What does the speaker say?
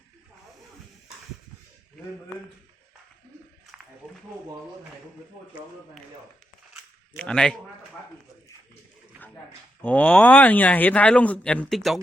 มื้ออื่นให้ผมโทรบอกรถให้ผมจะโทรจองรถมาให้แล้ว อันไหน โทรหาตะบัดอีกบ่ อ๋อนี่ไงเห็นท้ายลงอัน TikTok.